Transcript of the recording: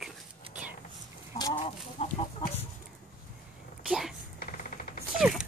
Get her. Get her. Get her.